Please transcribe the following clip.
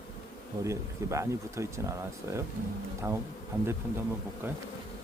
벌이 이렇게 많이 붙어 있진 않았어요. 다음 반대편도 한번 볼까요?